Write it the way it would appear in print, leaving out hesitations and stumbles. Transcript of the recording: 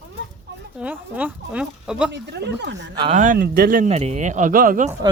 అబ్బా. నిద్రలో ఉన్నాడే. అగో అగో.